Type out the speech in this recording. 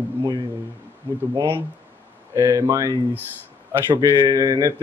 Muito, muito bom, mas acho que.